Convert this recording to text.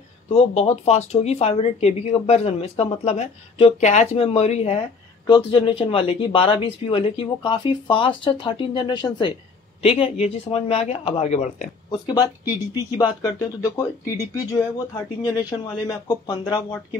तो वो बहुत फास्ट होगी 500 KB के कंपैरिजन में। इसका मतलब है जो कैच मेमोरी है 12th generation वाले की, 1220p वाले की, वो काफ़ी फास्ट है 13 जनरेशन से। ठीक है, ये चीज़ समझ में आ गया। अब आगे बढ़ते हैं। उसके बाद TDP की बात करते हैं तो देखो TDP जो है वो 13 जनरेशन वाले में आपको 15 वाट की।